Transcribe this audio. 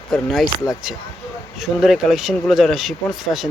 Nice লাগছে। সুন্দর এই কালেকশনগুলো যারা শিপনস ফ্যাশন।